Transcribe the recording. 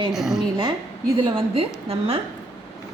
இந்த துணியில் இதில் வந்து நம்ம.